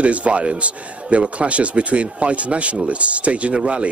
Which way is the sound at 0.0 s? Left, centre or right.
Right.